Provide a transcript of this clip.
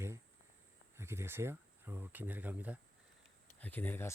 이렇게 돼서요. 이렇게 내려갑니다. 이렇게 내려가서.